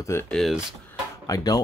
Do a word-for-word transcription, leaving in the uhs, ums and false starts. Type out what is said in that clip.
With it is I don't.